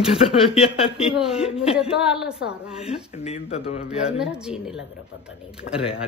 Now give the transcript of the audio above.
तो तुम्हें भी आ रही। मुझे तो आलस आ रहा है। नींद तो तुम्हें भी आ रही। मेरा जी नहीं लग रहा, पता नहीं क्यों। अरे यार।